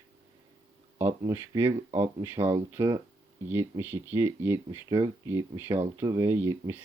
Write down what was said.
61, 66, 72, 74, 76 ve 78.